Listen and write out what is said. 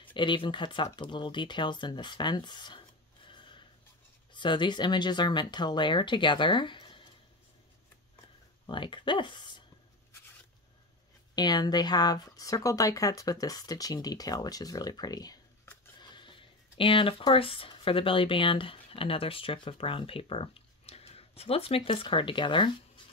It even cuts out the little details in this fence. So these images are meant to layer together like this. And they have circle die cuts with this stitching detail, which is really pretty. And of course, for the belly band, another strip of brown paper. So let's make this card together.